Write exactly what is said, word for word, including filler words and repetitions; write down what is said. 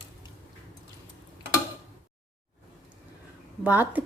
வாத்து.